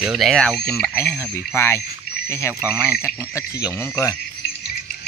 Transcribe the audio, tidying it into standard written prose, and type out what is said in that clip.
Kiểu để lâu trên bãi hơi bị phai. Cái theo con máy chắc cũng ít sử dụng lắm coi.